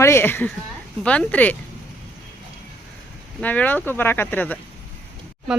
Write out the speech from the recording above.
ಮಳಿ ಬಂತ್ರಿ, ನಾವ್ ಹೇಳೋದಕ್ಕೂ ಬರಾಕತ್ರಿ ಅದು.